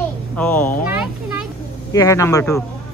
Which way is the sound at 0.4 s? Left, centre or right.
Centre.